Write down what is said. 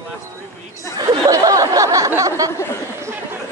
Last 3 weeks.